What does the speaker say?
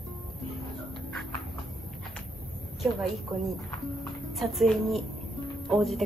今日はいい子に撮影に応じて。